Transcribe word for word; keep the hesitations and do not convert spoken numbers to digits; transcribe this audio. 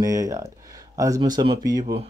In your yard. As me say, my people,